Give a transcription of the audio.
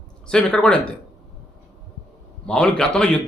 Same ఇక్కడ కూడా అంతే. మామూలు గతంలో.